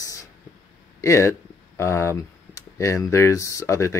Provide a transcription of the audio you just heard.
It. And there's other things.